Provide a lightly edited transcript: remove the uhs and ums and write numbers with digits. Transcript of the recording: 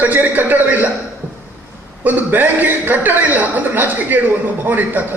ಕಚೇರಿ ಕಟ್ಟಡವಿಲ್ಲ, ಒಂದು ಬ್ಯಾಂಕಿಗೆ ಕಟ್ಟಡ ಇಲ್ಲ ಅಂದ್ರೆ ನಾಚಿಕೆಗೇಡು ಅನ್ನೋ ಭಾವನೆ ಇತ್ತ.